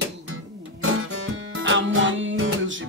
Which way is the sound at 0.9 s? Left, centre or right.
Right.